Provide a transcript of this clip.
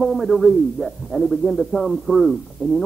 For me to read. And he began to thumb through. And you know